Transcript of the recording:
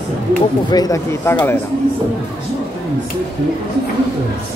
Coco verde aqui, tá, galera?